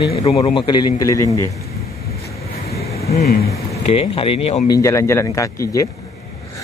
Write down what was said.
Ini rumah-rumah keliling-keliling dia. Okey, hari ni Om Bin jalan-jalan kaki je.